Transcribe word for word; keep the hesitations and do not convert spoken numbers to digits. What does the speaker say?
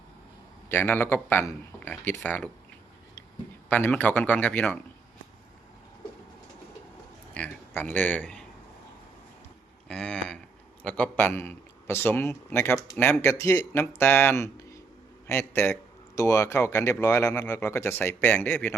จากนั้นเราก็ปั่นอ่ะปิดฝาลูก ปั่นให้มันเข้ากันก่อนครับพี่น้อง อ่าปั่นเลย อ่าแล้วก็ปั่นผสมนะครับ น้ำกะทิน้ำตาล ให้แตกตัวเข้ากันเรียบร้อยแล้วนะเราก็จะใส่แป้งเด้อพี่น้อง